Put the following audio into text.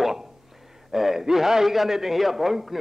Vi har ikke andet den her bænk.